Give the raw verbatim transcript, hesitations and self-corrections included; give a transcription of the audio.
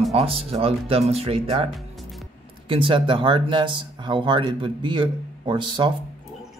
Us. So I'll demonstrate that. You can set the hardness, how hard it would be, or soft.